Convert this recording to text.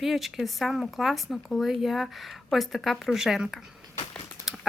Копійочки саме класно, коли є ось така пружинка.